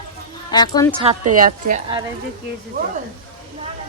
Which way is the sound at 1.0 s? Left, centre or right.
Right.